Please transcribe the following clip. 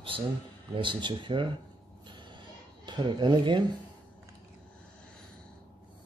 In, nice and secure. Put it in again.